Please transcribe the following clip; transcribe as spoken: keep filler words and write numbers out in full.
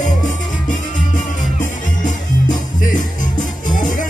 Sí.